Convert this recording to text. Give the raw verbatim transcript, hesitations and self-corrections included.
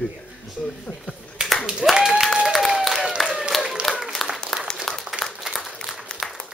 So.